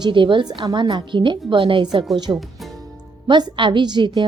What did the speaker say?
Vegetables આમાં નાખીને બનાવી શકો છો. બસ આવી જ રીતે.